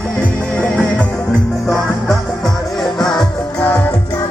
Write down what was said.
Tangdang tarena.